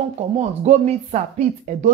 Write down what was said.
Comot go meet Sir Pete Edochie.